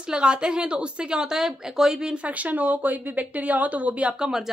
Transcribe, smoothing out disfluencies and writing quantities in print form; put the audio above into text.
लगाते हैं तो उससे क्या होता है, कोई भी इन्फेक्शन हो, कोई भी बैक्टीरिया हो तो वो भी आपका मर जाता है।